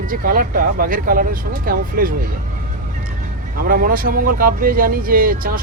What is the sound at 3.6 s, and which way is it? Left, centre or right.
Speech, right.